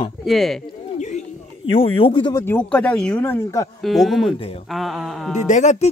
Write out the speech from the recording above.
예. 여기도 요까지 연하니까 먹으면 돼요. 근데 내가.